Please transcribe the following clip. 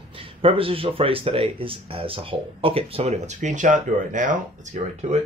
Prepositional phrase today is as a whole. Okay, somebody wants a screenshot, do it right now. Let's get right to it.